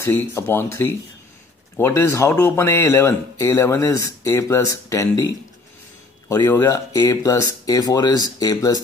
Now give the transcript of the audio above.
3 upon 3. What is, how to open A11? A11 is A plus 10D और ये हो गया A plus A4 is A plus.